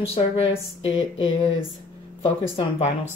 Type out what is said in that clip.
Service. It is focused on vinyl.